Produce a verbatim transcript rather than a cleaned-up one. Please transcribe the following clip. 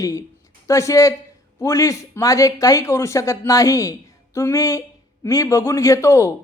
तसेच पोलीस माझे काही करू शकत नाही, तुम्ही मी बघून घेतो.